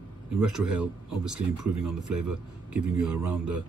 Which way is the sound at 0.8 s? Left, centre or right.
Centre.